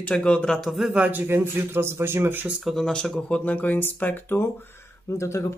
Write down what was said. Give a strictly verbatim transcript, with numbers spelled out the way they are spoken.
Czego odratowywać, więc jutro zwozimy wszystko do naszego chłodnego inspektu. Do tego.